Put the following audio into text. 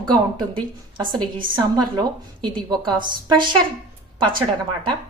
ఉంటుంది. అసలు ఈ సమ్మర్లో ఇది ఒక స్పెషల్ పచ్చడి అనమాట.